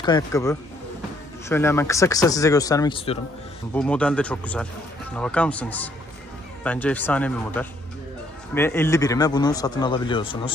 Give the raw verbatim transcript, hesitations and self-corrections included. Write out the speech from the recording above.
Ayakkabı. Şöyle hemen kısa kısa size göstermek istiyorum. Bu model de çok güzel. Şuna bakar mısınız? Bence efsane bir model. Ve elli birime bunu satın alabiliyorsunuz.